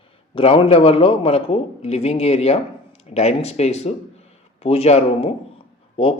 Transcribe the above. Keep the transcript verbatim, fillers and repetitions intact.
Ground లెవెల్లో మనకు living area, dining space, పూజా room, open.